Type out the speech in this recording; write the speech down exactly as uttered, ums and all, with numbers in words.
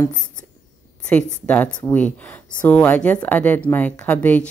It that way. So I just added my cabbage.